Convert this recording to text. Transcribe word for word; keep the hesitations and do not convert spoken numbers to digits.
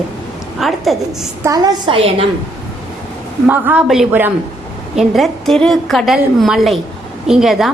அடுத்தது ஸ்தல சயனம். மகாபலிபுரம் என்ற திருக்கடல் மலை இங்கே தான்.